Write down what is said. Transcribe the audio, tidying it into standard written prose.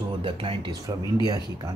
So the client is from India, he can't.